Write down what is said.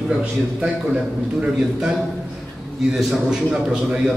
Occidental con la cultura oriental y desarrolló una personalidad.